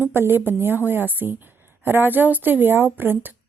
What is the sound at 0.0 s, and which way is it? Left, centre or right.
Speech, right.